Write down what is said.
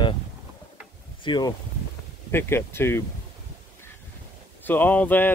Fuel pickup tube. So all that